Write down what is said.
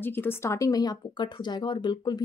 की तो स्टार्टिंग में ही आपको कट हो जाएगा और बिल्कुल भी।